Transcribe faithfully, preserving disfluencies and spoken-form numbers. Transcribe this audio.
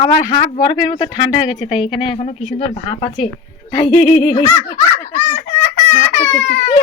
আমার হাত বরফের মতো ঠান্ডা হয়ে গেছে, তাই এখানে এখনো কি সুন্দর ভাপ আছে, তাই হাত কি।